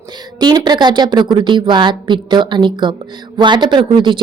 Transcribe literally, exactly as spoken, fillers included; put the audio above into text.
तीन प्रकारच्या प्रकृती, वात, पित्त आणि कफ. वात प्रकृतीचे.